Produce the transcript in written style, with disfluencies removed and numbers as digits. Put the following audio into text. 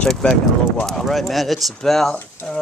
Check back in a little while. All right, man, it's about